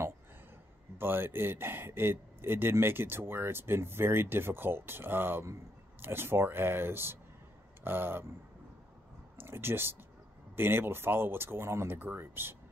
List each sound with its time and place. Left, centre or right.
0.9 s speech: right
9.4 s speech: right